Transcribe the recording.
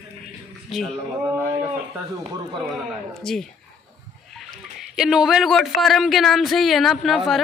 जी। वजन आएगा 70 से ऊपर ऊपर वजन आएगा। जी। ये Nobel goat farm के नाम से ही है ना अपना फार्म?